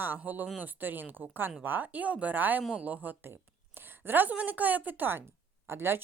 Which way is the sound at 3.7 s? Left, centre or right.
Right.